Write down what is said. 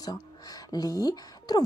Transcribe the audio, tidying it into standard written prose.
Lì trovò